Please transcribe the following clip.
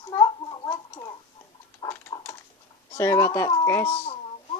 Sorry about that, guys.